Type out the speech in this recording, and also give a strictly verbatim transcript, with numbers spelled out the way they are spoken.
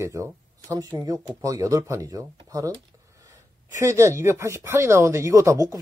개죠. 삼십육 곱하기 여덟 판이죠. 팔은 최대한 이백팔십팔이 나오는데 이거 다 못.